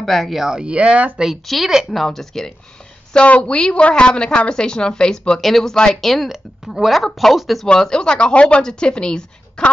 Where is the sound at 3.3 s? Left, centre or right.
Left; by 6.3 s centre.